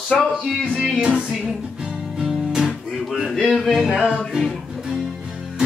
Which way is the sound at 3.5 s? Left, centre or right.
Centre.